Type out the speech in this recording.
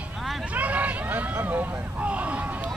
I'm hoping.